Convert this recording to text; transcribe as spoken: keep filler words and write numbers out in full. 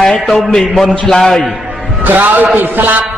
សូមនិមន្តឆ្លើយ។ ក្រោយពីស្លាប់។